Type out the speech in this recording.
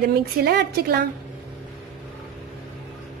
இதை மிக்சியில் அடிச்சுக்கலாம்.